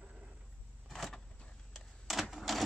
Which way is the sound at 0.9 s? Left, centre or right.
Centre.